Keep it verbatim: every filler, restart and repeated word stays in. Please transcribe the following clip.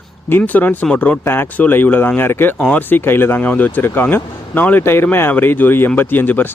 Insurance மற்றும் டேக்ஸும் லைவில் தாங்க இருக்குது. ஆர்சி கையில் தாங்க வந்து வச்சுருக்காங்க. நாலு டயருமே ஆவரேஜ் ஒரு எண்பத்தி அஞ்சு பர்சன்டேஜ்.